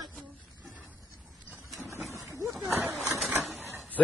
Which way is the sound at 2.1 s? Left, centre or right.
Right.